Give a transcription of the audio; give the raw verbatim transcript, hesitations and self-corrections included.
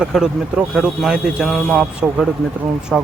ખેડૂત મિત્રો, ખેડૂત માહિતી ચેનલમાં આપ સૌ ખેડૂત મિત્રોનું સ્વાગત.